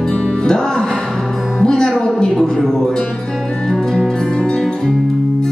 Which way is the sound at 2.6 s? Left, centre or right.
Centre.